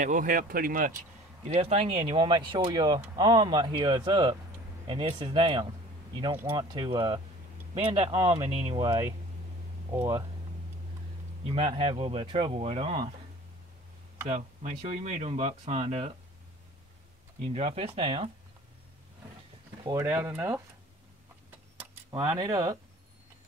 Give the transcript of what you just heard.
It will help pretty much get everything in. You want to make sure your arm right here is up and this is down. You don't want to bend that arm in any way, or you might have a little bit of trouble later on. So make sure your metering box lined up. You can drop this down, pour it out enough, line it up.